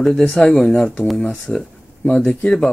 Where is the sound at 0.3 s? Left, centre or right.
Centre.